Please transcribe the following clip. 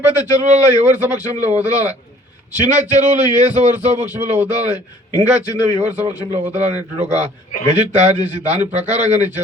పెద్ద చెరువులలో ఎవరి సమక్షంలో వదలాలి, చిన్న చెరువులు ఏ ఎవరి సమక్షంలో వదలాలి, ఇంకా చిన్నవి ఎవరి సమక్షంలో వదలాలనేటువంటి ఒక గెజిట్ తయారు చేసి దాని ప్రకారంగానే.